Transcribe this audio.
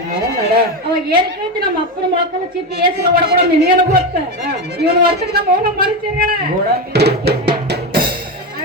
ನಡ. ಅವಾಗ ಏನ್ ಕೇಳ್ತಿ, ನಮ್ಮ ಅಪ್ಪನ ಮೊಳಕಾಲ ಚಿಪ್ಪಿ ಏಸಲ ಹೊಡ್ಕೊಡ ನಿನಗೇನು ಗೊತ್ತ? ಇವನು ವರ್ಷಕ್ಕೆ ನಮ್ಮ ಅವನ ಮನುಷ್ಯಗಳ. ಗೋಡಂಬಿ.